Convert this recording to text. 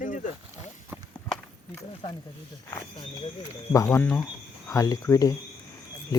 भावांनो, हा लिक्विड आहे.